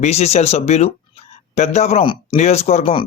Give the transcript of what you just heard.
BCCL సభ్యులు, పెద్దాపురం నియోజకవర్గం.